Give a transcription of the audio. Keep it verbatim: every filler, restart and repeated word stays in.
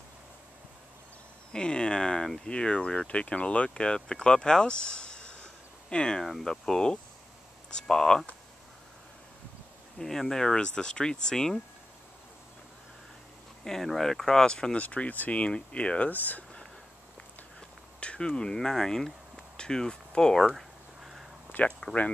And here we are taking a look at the clubhouse and the pool, spa. And there is the street scene. And right across from the street scene is two nine two four Jacaranda.